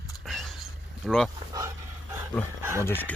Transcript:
일로와. 일로와. 만져줄게.